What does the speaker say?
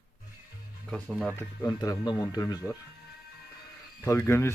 Kasanın artık ön tarafında monitörümüz var. Tabi gönül.